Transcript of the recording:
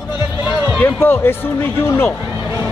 Tiempo, es 1 y 1.